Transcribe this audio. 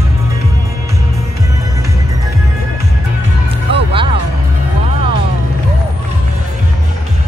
Oh, wow. Wow.